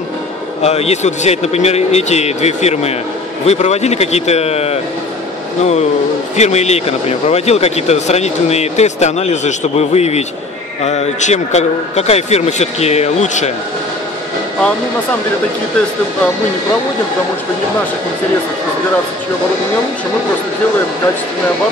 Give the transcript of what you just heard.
Если вот взять, например, эти две фирмы, вы проводили какие-то, ну, фирма Элейка, например, проводила какие-то сравнительные тесты, анализы, чтобы выявить, какая фирма все-таки лучшая? Ну, на самом деле, такие тесты мы не проводим, потому что не в наших интересах разбираться, чье оборудование лучше. Мы просто делаем качественное оборудование.